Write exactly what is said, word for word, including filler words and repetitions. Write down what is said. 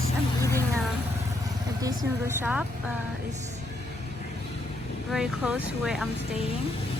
I'm eating uh, at this noodle shop. Uh, it's very close to where I'm staying.